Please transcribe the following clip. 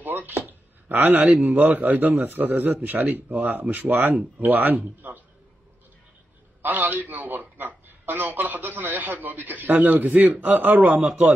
المبارك. عن علي بن مبارك أيضا من الثقات الأثبات، مش علي، هو مش وعن، هو عنه. نعم. عن علي بن مبارك، نعم، أنه قال حدثنا يحيى بن أبي كثير. ابن أبي كثير أروع ما قال.